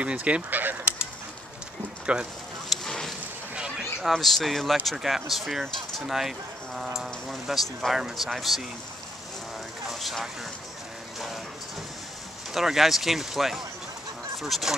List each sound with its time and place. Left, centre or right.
0.0 s speech: right
0.5 s fowl: right
2.1 s speech: right
2.7 s a sound: centre
4.1 s speech: centre
9.8 s a sound: centre
12.5 s speech: centre